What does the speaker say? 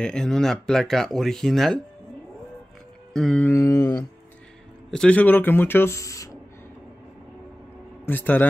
En una placa original. Estoy seguro que muchos estarán.